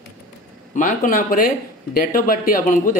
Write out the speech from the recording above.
ମାଙ୍କ ନାଁ ପରେ ଡେଟ୍ ଅଫ୍ ବାର୍ଥଟି ଆପଣଙ୍କୁ।